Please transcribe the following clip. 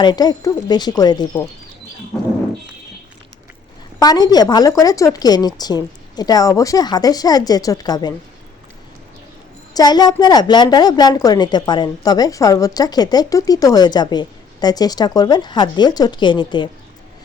পানিটা একটু বেশি করে দিব। পানি দিয়ে ভালো করে চটকিয়ে নিচ্ছি। এটা অবশ্যই হাতের সাহায্যে চটকাবেন। চাইলে আপনারা ব্লেন্ডারে ব্লেন্ড করে নিতে পারেন, তবে শরবতটা খেতে একটু তিতো হয়ে যাবে, তাই চেষ্টা করবেন হাত দিয়ে চটকিয়ে নিতে।